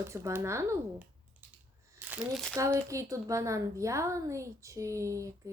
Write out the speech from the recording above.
Оцю бананову. Мені цікаво, який тут банан, в'ялений чи який.